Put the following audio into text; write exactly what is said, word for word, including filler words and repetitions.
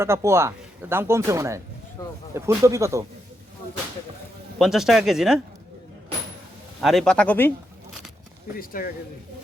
টাকা পোয়া, দাম কমছে মনে হয়। এই ফুলকপি কত? পঞ্চাশ টাকা কেজি না? আর এই পাতাকপি? তিরিশ টাকা কেজি।